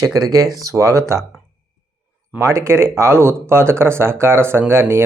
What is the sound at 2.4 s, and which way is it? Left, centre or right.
Speech, right.